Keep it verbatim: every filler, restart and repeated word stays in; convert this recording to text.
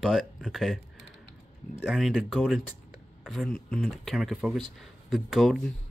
But okay. I mean the golden. I mean the camera can focus. The golden.